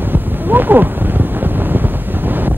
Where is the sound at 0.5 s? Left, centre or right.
Right.